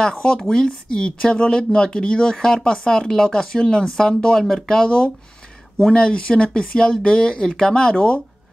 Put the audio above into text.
Hot Wheels y Chevrolet no ha querido dejar pasar la ocasión lanzando al mercado una edición especial de el Camaro.